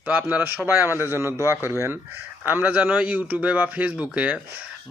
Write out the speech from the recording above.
তো আপনারা সবাই আমাদের জন্য দোয়া করবেন, আমরা যেন ইউটিউবে বা ফেসবুকে।